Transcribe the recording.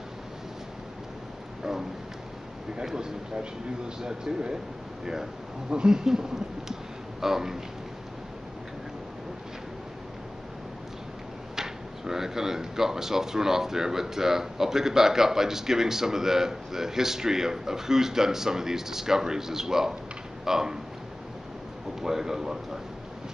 Your head wasn't attached, you lose that too, eh? Yeah. Sorry, I kind of got myself thrown off there, but I'll pick it back up by just giving some of the history of who's done some of these discoveries as well. Oh boy, I got a lot of time.